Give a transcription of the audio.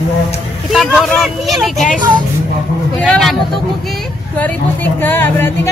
Kita borong ini, guys. Gorengan. Tuku ki 2003 berarti kan.